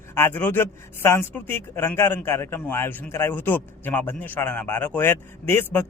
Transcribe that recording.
આજરોજ સાંસ્કૃતિક રંગારંગ કાર્યક્રમનું આયોજન કરાયું હતું, જેમાં બંને શાળાના બાળકોએ દેશભક્તિ.